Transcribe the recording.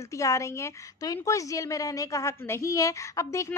आ रही हैं, तो इनको इस जेल में रहने का हक नहीं है। अब देखना।